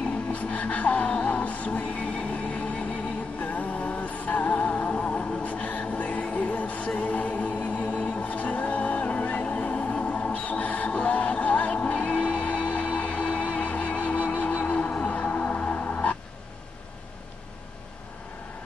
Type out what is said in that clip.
How sweet the sounds that saved a wretch like me.